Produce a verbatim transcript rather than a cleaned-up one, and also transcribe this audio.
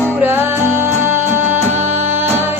Рай.